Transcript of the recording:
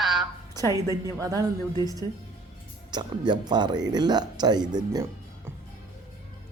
ചൈതന്യം അതാണല്ലേ ഉദ്ദേശിച്ചത്? ഞാൻ പറയണില്ല, ചൈതന്യം.